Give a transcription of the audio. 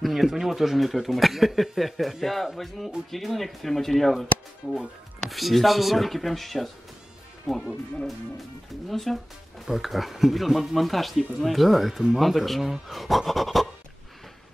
Нет, у него тоже нету этого материала. Я возьму у Кирилла некоторые материалы, вот. И вставлю в ролики прямо сейчас. Вот. Ну все. Пока. Видел, монтаж типа, знаешь? Да, это монтаж.